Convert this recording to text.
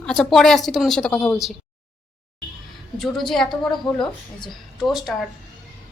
আচ্ছা, পরে আসছি, তোমাদের সাথে কথা বলছি। জোটো যে এত বড় হলো, এই যে টোস্ট আর।